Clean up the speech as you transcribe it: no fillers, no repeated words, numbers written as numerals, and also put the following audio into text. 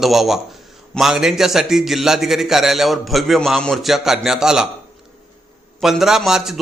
व्हावा मागण्यांच्यासाठी जिल्हाधिकारी कार्यालयावर भव्य महामोर्चा काढण्यात आला. 15 मार्च.